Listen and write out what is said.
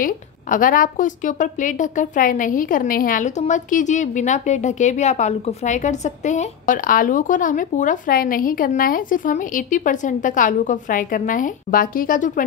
अगर आपको इसके ऊपर प्लेट ढककर फ्राई नहीं करने हैं आलू तो मत कीजिए, बिना प्लेट ढके भी आप आलू को फ्राई कर सकते हैं। और आलूओं को ना हमें पूरा फ्राई नहीं करना है, सिर्फ हमें 80% तक आलू को फ्राई करना है। बाकी का जो